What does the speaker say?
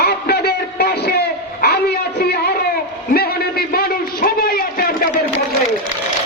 আপনাদের পাশে আমি আছি, আরো মেহনতি মানুষ সবাই আছে আপনাদের পাশে।